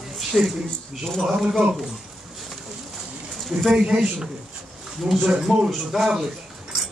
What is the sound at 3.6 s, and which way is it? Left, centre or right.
Speech, centre.